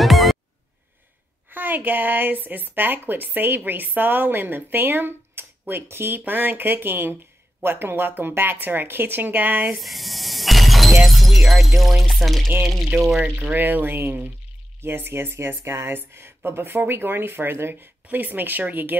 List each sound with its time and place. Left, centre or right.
0.0 s music: centre
1.5 s speech: right
9.8 s a sound: centre
11.1 s speech: centre
13.2 s speech: right
18.0 s speech: right